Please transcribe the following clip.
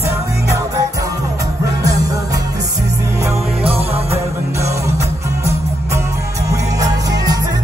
Tell me go back home. Remember, this is the only home I've ever known. We're not here to.